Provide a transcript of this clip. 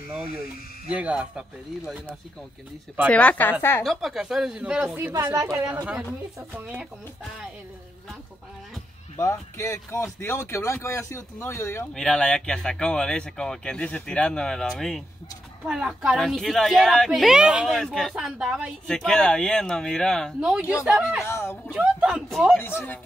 Novio y llega hasta pedirla, y así como quien dice. Se va a casar. No para casarse, sino como quien Pero sí, para andar dice, queriendo permiso con ella, como está el blanco con la naranja. Va, ¿qué? ¿Cómo? Digamos que Blanco haya sido tu novio, digamos. Mírala ya que hasta como dice, como quien dice tirándomelo a mí. Para la cara, ni siquiera Tranquila, ya, no, es que pensando en vos andaba y se queda viendo, mira. No, yo estaba. No vi nada, burro. Yo tampoco.